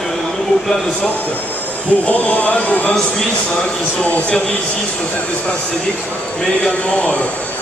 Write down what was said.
Nouveaux plats de sorte pour rendre hommage aux vins suisses, hein, qui sont servis ici sur cet espace scénique, mais également.